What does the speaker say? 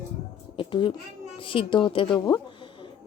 একটু সিদ্ধ হতে দেবো।